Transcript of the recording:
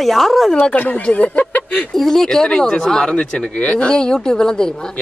யாரா இதெல்லாம் கண்டுபிடிச்சது? இதுலயே கேபிள் வருமா? மறந்துச்சு எனக்கு. இதுலயே யூடியூப் எல்லாம் தெரியுமா?